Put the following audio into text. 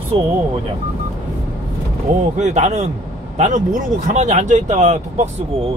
없어 그냥. 그래 나는 모르고 가만히 앉아있다가 독박 쓰고.